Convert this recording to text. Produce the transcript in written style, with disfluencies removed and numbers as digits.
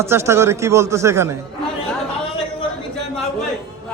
চেষ্টা করে কি বলতেছে এখানে।